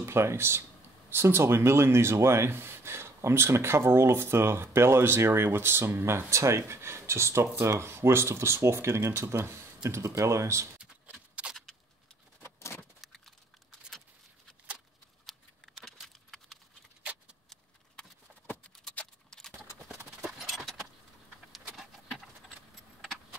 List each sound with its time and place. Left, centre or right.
0.0 s speech: right
10.8 s a sound: centre
12.4 s vehicle: left
13.0 s keys jangling: centre
15.8 s keys jangling: centre
17.0 s keys jangling: centre
19.0 s keys jangling: left
19.3 s clip-clop: centre
20.2 s keys jangling: centre
21.7 s vehicle: centre